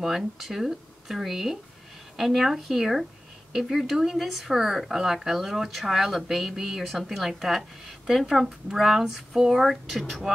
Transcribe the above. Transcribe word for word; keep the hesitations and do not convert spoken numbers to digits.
One, two, three. And now here, if you're doing this for like a little child, a baby or something like that, then from rounds four to twelve,